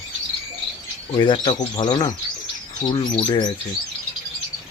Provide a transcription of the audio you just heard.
ওয়েদারটা খুব ভালো না, ফুল মুডে আছে।